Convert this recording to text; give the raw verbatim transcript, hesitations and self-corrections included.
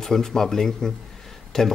Fünfmal blinken.